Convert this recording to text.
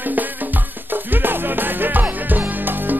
Do that like that.